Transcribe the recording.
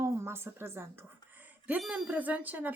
Masę prezentów. W jednym prezencie na